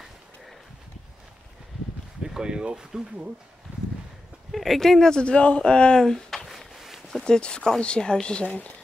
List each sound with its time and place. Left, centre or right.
2.2 s speech: centre
3.7 s a sound: right
4.5 s speech: centre
5.2 s speech: left; by 6.6 s centre
6.7 s a sound: centre
7.2 s speech: centre